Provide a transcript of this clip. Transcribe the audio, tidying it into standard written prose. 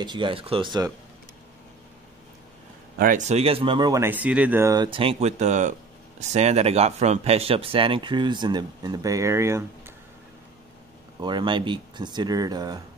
Get you guys close up. Alright, so you guys remember when I seeded the tank with the sand that I got from Petshop Santa Cruz in the Bay Area? Or it might be considered